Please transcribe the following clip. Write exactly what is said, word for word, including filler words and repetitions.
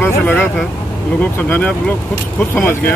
से लगा था लोगों को समझाने, अब लोग खुद खुद समझ गए।